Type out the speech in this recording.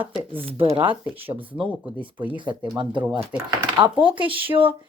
Збирати, щоб знову кудись поїхати мандрувати. А поки що.